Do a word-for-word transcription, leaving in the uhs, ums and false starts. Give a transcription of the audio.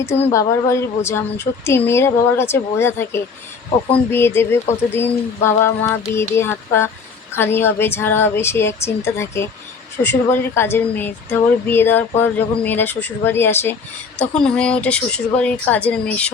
তুমি বাবার বাড়ির বোঝা। সত্যি মেয়েরা বাবার কাছে বোঝা থাকে। কখন বিয়ে দেবে, কতদিন বাবা মা বিয়ে দিয়ে হাত পা খালি হবে, ঝাড়া হবে, সেই এক চিন্তা থাকে। শ্বশুরবাড়ির কাজের মেয়ে। তারপরে বিয়ে দেওয়ার পর যখন মেয়েরা শ্বশুরবাড়ি আসে, তখন হয়ে ওঠে শ্বশুরবাড়ির কাজের মেয়ে।